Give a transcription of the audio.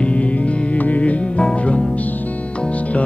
Teardrops.